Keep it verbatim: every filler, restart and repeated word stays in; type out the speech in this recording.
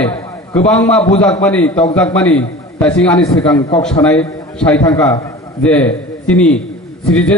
Kwbangma bujakmani tokjakmani taising ani swkang kok sanai sai thangkha je chini citizen.